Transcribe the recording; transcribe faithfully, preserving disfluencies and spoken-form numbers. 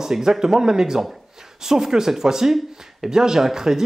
C'est exactement le même exemple. Sauf que cette fois-ci, eh bien, j'ai un crédit.